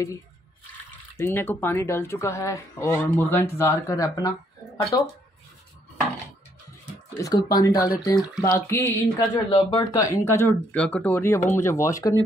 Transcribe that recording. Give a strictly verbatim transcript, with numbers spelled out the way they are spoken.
रिंगने को पानी डल चुका है और मुर्गा इंतज़ार कर रहा है अपना। हटो, तो इसको भी पानी डाल देते हैं। बाकी इनका जो लव बर्ड का इनका जो कटोरी है वो मुझे वॉश करनी।